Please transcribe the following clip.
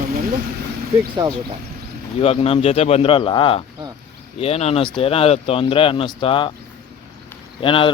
ಬಂದು ಫಿಕ್ಸ್ ಆಗ್ಬಿಟ್ಟ. ಇವಾಗ ನಮ್ಮ ಜೊತೆ ಬಂದ್ರಲ್ಲ, ಏನು ಅನ್ನಿಸ್ತು? ಏನಾದ್ರು ತೊಂದರೆ ಅನ್ನಿಸ್ತಾ ಏನಾದರೂ?